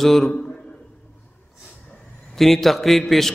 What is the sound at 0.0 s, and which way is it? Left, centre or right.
Speech, centre.